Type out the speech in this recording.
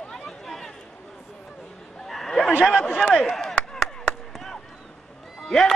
Siapa, siapa tu, siapa? Ya.